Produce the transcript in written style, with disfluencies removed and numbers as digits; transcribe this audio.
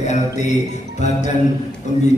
BPLT, Badan Pembinaan.